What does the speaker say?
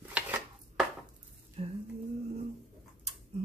Ooh.